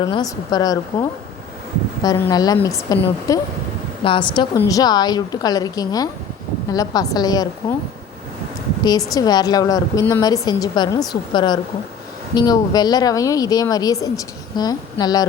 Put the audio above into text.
சூப்பராக இருக்கும். பாருங்கள், நல்லா மிக்ஸ் பண்ணி விட்டு லாஸ்ட்டாக கொஞ்சம் ஆயில் விட்டு கலரிக்கிங்க. நல்லா பசலையாக இருக்கும், டேஸ்ட்டு வேறு லெவலாக இருக்கும். இந்த மாதிரி செஞ்சு பாருங்கள், சூப்பராக இருக்கும். நீங்கள் வெள்ளை ரவையும் இதே மாதிரியே செஞ்சுக்கோங்க, நல்லாயிருக்கும்.